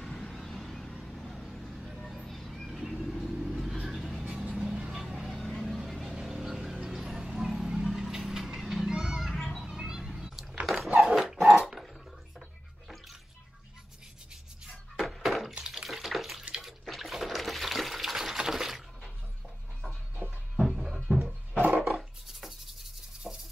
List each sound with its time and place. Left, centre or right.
0.0 s vehicle: centre
0.3 s vehicle: centre
7.0 s music: centre
7.3 s vehicle: centre
8.5 s music: centre
9.3 s children playing: centre
9.7 s a sound: centre
11.0 s dog: centre
15.0 s a sound: centre
15.7 s bathtub: centre
16.8 s water: centre
20.2 s music: right
20.5 s music: centre
21.7 s a sound: centre